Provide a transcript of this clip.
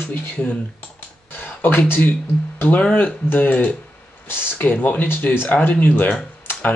We can... Okay, to blur the skin, what we need to do is add a new layer, and